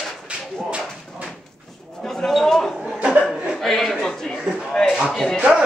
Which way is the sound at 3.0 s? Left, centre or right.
Right.